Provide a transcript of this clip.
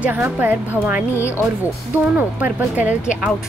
जहाँ पर भवानी और वो दोनों पर्पल कलर के।